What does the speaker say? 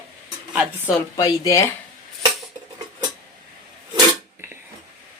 ಅದು ಸ್ವಲ್ಪ ಇದೆ.